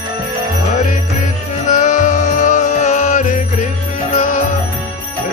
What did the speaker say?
Hare Krishna, Hare Krishna.